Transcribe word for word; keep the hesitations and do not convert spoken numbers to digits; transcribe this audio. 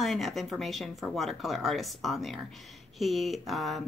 Of information for watercolor artists on there. He um,